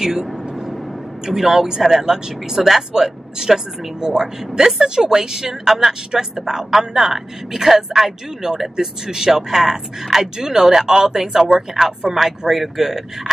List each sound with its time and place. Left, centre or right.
0.0 s vehicle: centre
1.2 s speech: centre